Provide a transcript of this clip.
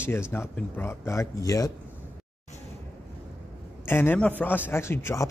She has not been brought back yet. And Emma Frost actually drops